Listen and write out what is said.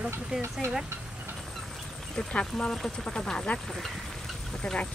ফুটে যাচ্ছে এবার। তো ঠাকুমা আমার কাছে কটা ভাজা খাবে, কটা রাখি।